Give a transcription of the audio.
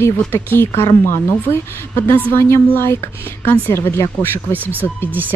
И вот такие корма новые под названием Лайк. Консервы для кошек 850.